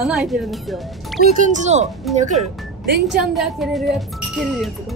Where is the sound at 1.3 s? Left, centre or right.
Right.